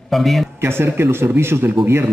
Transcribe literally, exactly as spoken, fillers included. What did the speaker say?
También que hacer que los servicios del gobierno.